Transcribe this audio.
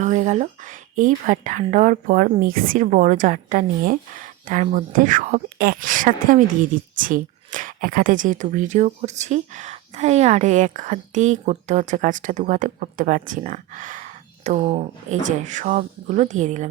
হয়ে গেল। এইবার ঠান্ডা হওয়ার পর মিক্সির বড় জারটা নিয়ে তার মধ্যে সব একসাথে আমি দিয়ে দিচ্ছি। এক হাতে যেহেতু ভিডিও করছি তাই আর এক হাত দিয়েই করতে হচ্ছে কাজটা, দু হাতে করতে পারছি না। তো এই যে সবগুলো দিয়ে দিলাম।